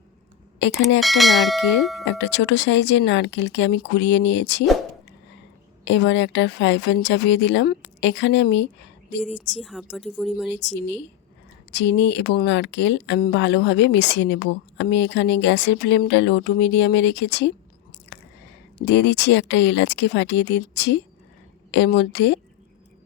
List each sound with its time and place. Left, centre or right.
0.6 s speech: left
0.9 s speech: centre
2.0 s speech: left
5.8 s speech: left
9.5 s speech: centre
10.5 s speech: left
18.1 s a sound: left
18.9 s speech: left